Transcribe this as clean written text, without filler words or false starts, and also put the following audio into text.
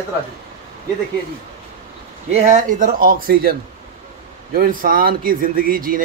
राजू, ये देखिए जी, ये है इधर ऑक्सीजन, जो इंसान की ज़िंदगी जीने।